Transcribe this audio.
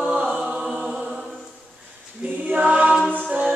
Mi.